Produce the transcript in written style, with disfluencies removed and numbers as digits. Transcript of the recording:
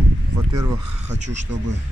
Во-первых, хочу, чтобы